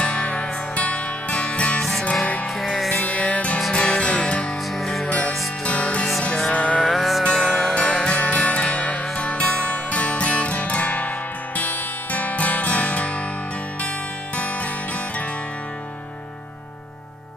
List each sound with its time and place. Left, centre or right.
0.0 s music: left
1.8 s music: centre
3.1 s music: centre
4.7 s music: centre
5.7 s music: left
6.8 s music: centre
7.7 s music: centre
14.3 s music: left